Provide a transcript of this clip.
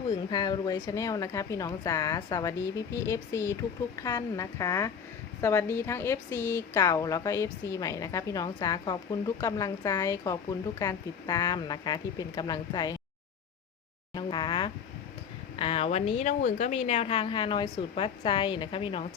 หวึงพารวย Channel นะคะ พี่น้องจ๋าสวัสดีพี่พี่ FC ทุกทุกๆท่านนะคะ สวัสดีทั้ง FC เก่าแล้วก็ FC ใหม่นะคะ พี่น้องจ๋าขอบคุณทุกกำลังใจ ขอบคุณทุกการติดตามนะคะ ที่เป็นกำลังใจ นะคะ วันนี้น้องหวึงก็มีแนวทางฮานอยสูตรวัดใจนะคะ พี่น้อง